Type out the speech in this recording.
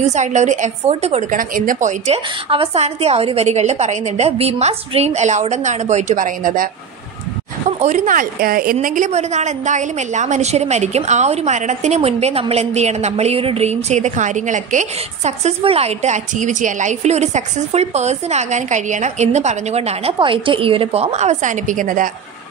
ആയിട്ടുള്ള ഒരു എഫേർട്ട് കൊടുക്കണം എന്ന് പോയിട്ട് അവസാനത്തെ ആ ഒരു വരികളിൽ പറയുന്നുണ്ട്. We must dream aloud എന്നാണ് പോയിട്ട് പറയുന്നത്. അപ്പം ഒരു നാൾ, എന്നെങ്കിലും ഒരു നാൾ എന്തായാലും എല്ലാ മനുഷ്യരും മരിക്കും. ആ ഒരു മരണത്തിന് മുൻപേ നമ്മൾ എന്ത് ചെയ്യണം? നമ്മൾ ഈ ഒരു ഡ്രീം ചെയ്ത കാര്യങ്ങളൊക്കെ സക്സസ്ഫുൾ ആയിട്ട് അച്ചീവ് ചെയ്യാൻ, ലൈഫിൽ ഒരു സക്സസ്ഫുൾ പേഴ്സൺ ആകാൻ കഴിയണം എന്ന് പറഞ്ഞുകൊണ്ടാണ് പോയറ്റ് ഈ ഒരു പോം അവസാനിപ്പിക്കുന്നത്.